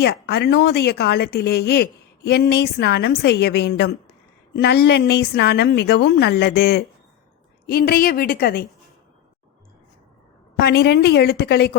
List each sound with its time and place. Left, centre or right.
0.0 s a woman's voice: left
10.6 s a woman's voice: left